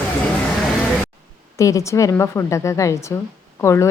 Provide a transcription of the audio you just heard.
തിരിച്ചു വരുമ്പോൾ ഫുഡൊക്കെ കഴിച്ചു. കൊള്ളൂർ.